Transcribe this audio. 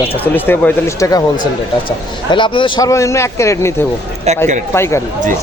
আচ্ছা, 40 থেকে 45 টাকা হোলসেল রেট। আচ্ছা, তাহলে আপনাদের সর্বনিম্ন 1 ক্যারেট নিতে হবে। 1 ক্যারেট। পাইকারি। জি।